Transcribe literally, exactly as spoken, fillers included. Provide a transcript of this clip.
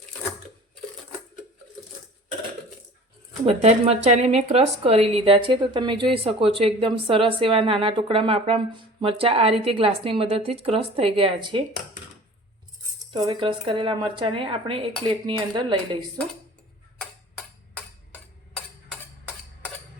બધા જ મરચાંને મેં ક્રશ કરી લીધા છે. તો તમે જોઈ શકો છો, એકદમ સરસ એવા નાના ટુકડામાં આપણા મરચાં આ રીતે ગ્લાસની મદદથી જ ક્રશ થઈ ગયા છે. તો હવે ક્રશ કરેલા મરચાંને આપણે એક પ્લેટની અંદર લઈ લઈશું.